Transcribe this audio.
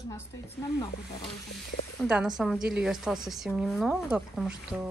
Должна стоить намного дороже. Ну да, на самом деле ее осталось совсем немного, потому что